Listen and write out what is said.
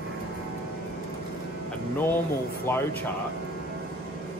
A normal flow chart.